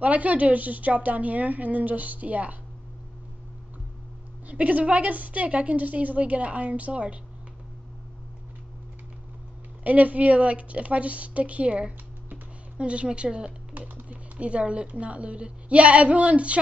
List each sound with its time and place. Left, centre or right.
0.0 s a woman's voice: right
4.5 s a woman's voice: right
9.8 s a woman's voice: right
14.0 s a sound: right
15.0 s a woman's voice: right